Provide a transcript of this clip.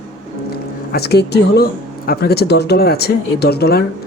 আজকে কি হলো, আপনার কাছে $10 আছে, এই $10।